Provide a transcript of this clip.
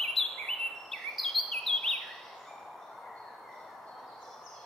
(no speech)